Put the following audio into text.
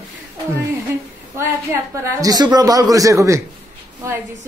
Moi apni hat para. Jisu pra bhal kurise kobi. Moi Jisu.